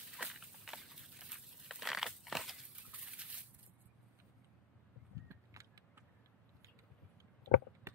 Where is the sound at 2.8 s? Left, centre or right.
Centre.